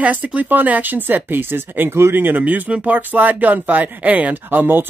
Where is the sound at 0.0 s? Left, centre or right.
Right.